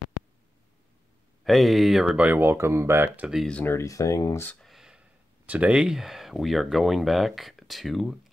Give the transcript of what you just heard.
Hey everybody, welcome back to These Nerdy Things. Today we are going back to